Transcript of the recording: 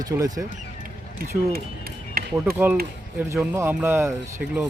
চলেছে। কিছু প্রোটোকল এর জন্য আমরা সেগুলো।